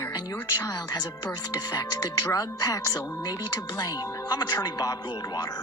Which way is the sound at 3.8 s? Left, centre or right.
Left.